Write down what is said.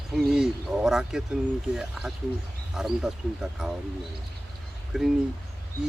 풍이 노랗게 드는 게 아주 아름답습니다. 가을이면. 그러니 이